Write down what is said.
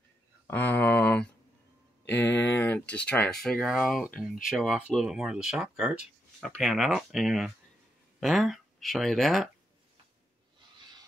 And just trying to figure out and show off a little bit more of the shop cards. I'll pan out and there, show you that.